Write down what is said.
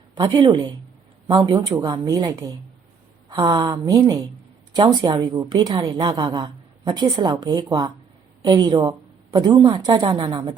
ဘာဖြစ်လို့လဲ။မောင်ပြုံးချိုကမေးလိုက်တယ်။ဟာမင်းနေကျောင်းဆရာတွေကိုပေးထားတဲ့လခကမဖြစ်စလောက်ပဲကွာ။အဲ့ဒီတော့ဘယ်သူမှကြာကြာနာနာမ